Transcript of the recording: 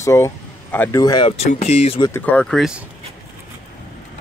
So I do have two keys with the car, Chris.